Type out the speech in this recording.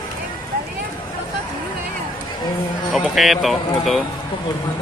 Apa ketok foto?